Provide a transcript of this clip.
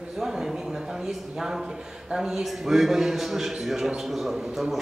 Визуально видно, там есть ямки, там есть Вы меня не слышите, я же вам сказал, для того,